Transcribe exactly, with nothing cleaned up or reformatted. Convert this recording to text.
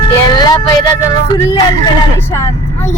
ಎಲ್ಲ ಬೈರದಲ್ಲ. ಸುಳ್ಳು ಹೇಳ್ಬೇಡ ನಿಶಾಂತ್.